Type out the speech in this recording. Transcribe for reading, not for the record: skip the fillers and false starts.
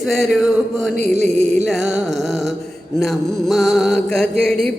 స్వరూపుని లీలా నమ్మాక చెడి.